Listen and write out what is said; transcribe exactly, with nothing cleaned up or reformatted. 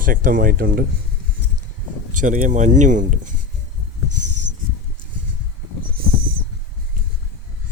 ശക്തമായിട്ടുണ്ട്. ചെറിയ മഞ്ഞുമുണ്ട്.